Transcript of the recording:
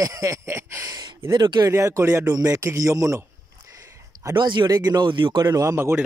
Ithe ndũkĩũĩ nĩ kũrĩ andũ me kĩgio mũno. Andũ acio rĩngĩ no ũthiĩ ũkore nĩ wamagũrĩra.